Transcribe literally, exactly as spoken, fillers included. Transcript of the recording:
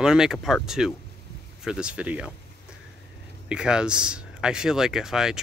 I'm gonna make a part two for this video because I feel like if I